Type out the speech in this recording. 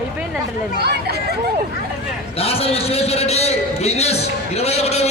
Dasari Vishweshwar Reddy business 21వ.